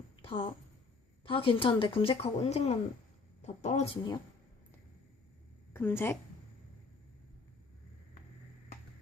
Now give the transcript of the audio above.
다 괜찮은데 금색하고 은색만 다 떨어지네요. 금색.